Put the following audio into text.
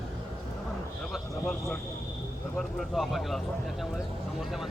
Rubber बुलेटचा वापर केला जातो. त्याच्यामुळे समोरच्या माणसाला.